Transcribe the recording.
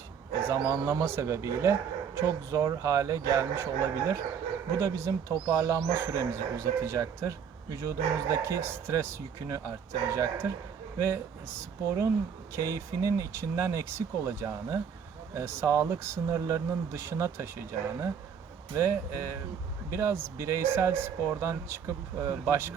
Zamanlama sebebiyle çok zor hale gelmiş olabilir. Bu da bizim toparlanma süremizi uzatacaktır. Vücudumuzdaki stres yükünü arttıracaktır ve sporun keyfinin içinden eksik olacağını, sağlık sınırlarının dışına taşıyacağını ve biraz bireysel spordan çıkıp başka